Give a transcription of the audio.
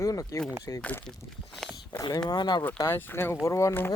ને કેવું છે એ બધું. એટલે એમાં ને આપણે ટાઈસ ને એવું ભરવાનું છે.